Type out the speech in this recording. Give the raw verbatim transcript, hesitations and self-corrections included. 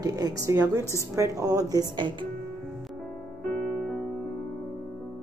The egg. So you are going to spread all this egg.